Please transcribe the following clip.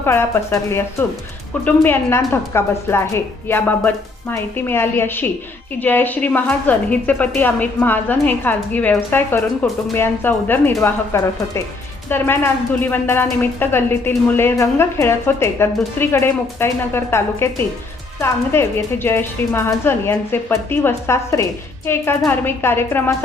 कळा पसरली असून कुटुंबियांना धक्का बसला आहे. याबाबत माहिती मिळाली अशी की जयश्री महाजन हिचे पती अमित महाजन हे खाजगी व्यवसाय करून कुटुंबियांचा उदरनिर्वाह करत होते. दरम्यान आज धुलिवंदनानिमित्त गल्लीतील मुले रंग खेळत होते, तर दुसरीकडे मुक्ताईनगर तालुक्यातील चांगदेव येथे जयश्री महाजन यांचे पती व सासरे हे एका धार्मिक कार्यक्रमासाठी.